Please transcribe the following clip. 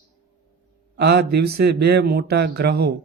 આ દિવસે બે મોટા ગ્રહો.